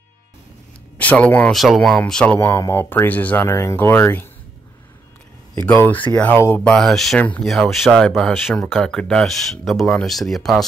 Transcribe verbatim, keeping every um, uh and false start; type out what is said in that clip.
Shalom, shalom, shalom. All praises, honor, and glory. It goes to Yahweh Bahashem, Yahweh Shai, Bahashem Rakakadash. Double honors to the apostles.